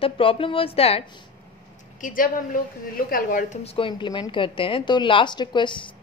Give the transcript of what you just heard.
The problem was that कि जब हम लोग लुक एल्गोरिथम्स को इम्प्लीमेंट करते हैं तो लास्ट रिक्वेस्ट।